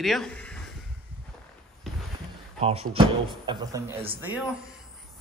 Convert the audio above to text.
Area. Partial shelf, everything is there.